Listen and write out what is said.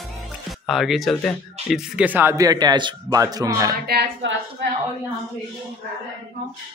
आगे चलते हैं, इसके साथ भी अटैच बाथरूम है। अटैच बाथरूम है। और यहाँ पर एक।